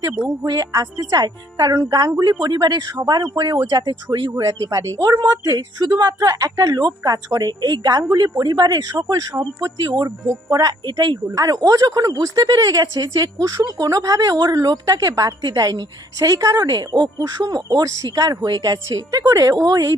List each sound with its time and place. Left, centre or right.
0.3 s speech: right
1.7 s speech: right
4.3 s speech: right
11.3 s speech: right